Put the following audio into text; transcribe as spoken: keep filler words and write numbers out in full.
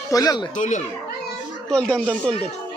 তৈলালে। দলিল। তোল দেন দেন, তোল দেন।